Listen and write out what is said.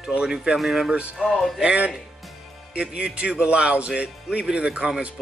to all the new family members. Oh, dang. And if YouTube allows it, leave it in the comments